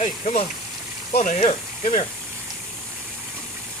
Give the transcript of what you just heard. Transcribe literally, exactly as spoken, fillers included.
Hey, come on. Bona, here. Come here.